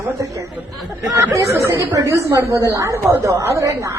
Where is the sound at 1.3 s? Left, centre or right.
Right.